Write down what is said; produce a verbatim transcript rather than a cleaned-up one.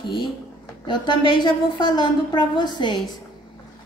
Aqui, eu também já vou falando pra vocês.